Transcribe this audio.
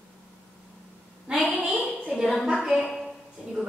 Nah, yang ini saya jarang pakai. Saya juga